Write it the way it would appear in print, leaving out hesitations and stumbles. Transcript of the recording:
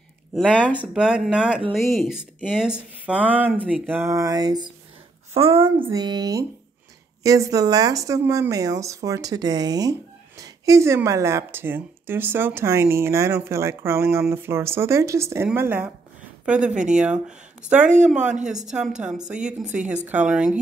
Last but not least is Fonzie, guys. Fonzie is the last of my males for today. He's in my lap too. They're so tiny and I don't feel like crawling on the floor, so they're just in my lap for the video. Starting him on his tum-tum so you can see his coloring.